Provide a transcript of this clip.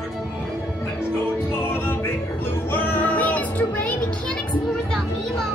Let's go explore the big blue world. Wait, Mr. Ray, we can't explore without Nemo.